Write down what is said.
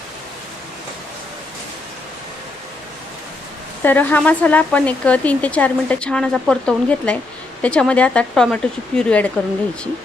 तर हा मसाला आपण एक 3 ते 4 मिनटं छान असा परतवून घेतला आहे. त्याच्यामध्ये आता टोमॅटोची प्युरी ॲड करून घ्यायची.